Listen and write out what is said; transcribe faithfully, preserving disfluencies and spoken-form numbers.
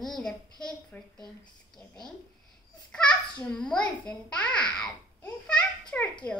Need a pig for Thanksgiving. His costume wasn't bad. In fact, Turkey.